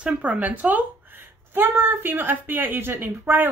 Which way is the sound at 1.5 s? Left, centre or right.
Right.